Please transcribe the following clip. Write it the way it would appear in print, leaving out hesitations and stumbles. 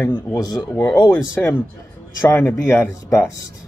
Were always him trying to be at his best.